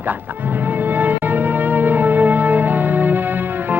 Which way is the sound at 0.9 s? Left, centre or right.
Right.